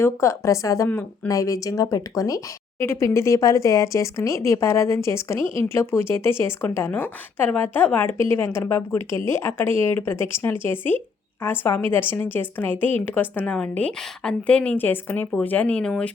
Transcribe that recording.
ఒక ప్రసాదం నైవేద్యంగా పెట్టుకొని 7 పిండి దీపాలు తయారు చేసుకుని దీపారాధన చేసుకుని ఇంట్లో పూజ అయితే చేసుకుంటాను. తర్వాత వాడపల్లి వెంకన్నబాబు గుడికి వెళ్ళి అక్కడ 7 ప్రదక్షిణాలు చేసి ఆ స్వామి దర్శనం చేసుకుని అయితే ఇంటికి వస్తున్నామండి. అంతే నేను చేసుకునే పూజ. నేను.